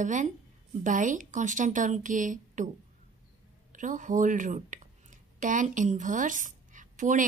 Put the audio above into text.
7 by constant term କିଏ? 2 ର whole route, tan inverse ପୁଣି।